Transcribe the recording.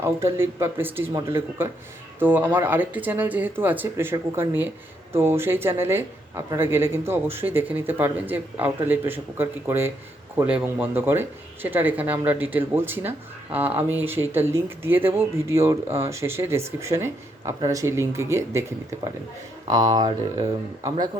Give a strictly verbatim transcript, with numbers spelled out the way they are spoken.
Outer lead বা Prestige মডেলের cooker. তো আমার আরেকটি চ্যানেল যেহেতু আছে প্রেশার কুকার নিয়ে, তো সেই চ্যানেলে আপনারা গেলে কিন্তু অবশ্যই দেখে নিতে পারবেন যে outer lead pressure cooker কী করে খোলে এবং বন্ধ করে। সেটার এখানে আমরা ডিটেল বলছি না, আমি সেইটার লিঙ্ক দিয়ে দেবো ভিডিওর শেষে ডেসক্রিপশানে, আপনারা সেই লিঙ্কে গিয়ে দেখে নিতে পারেন। আর আমরা এখন।